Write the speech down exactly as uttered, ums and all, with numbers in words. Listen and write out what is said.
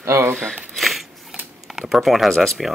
Oh, okay. The purple one has Espeon.